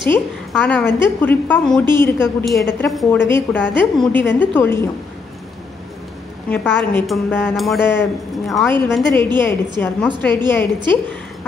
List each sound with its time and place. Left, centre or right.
0.1 s a woman's voice: centre
6.5 s a woman's voice: centre